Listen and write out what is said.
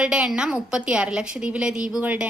എണ്ണം 36. ലക്ഷദ്വീപിലെ ദ്വീപുകളുടെ